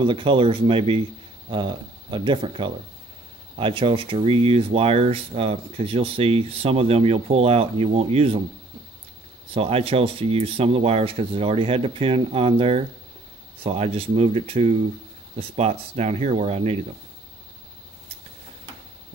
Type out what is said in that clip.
Of the colors may be a different color. I chose to reuse wires because you'll see some of them you'll pull out and you won't use them. So I chose to use some of the wires because it already had the pin on there. So I just moved it to the spots down here where I needed them.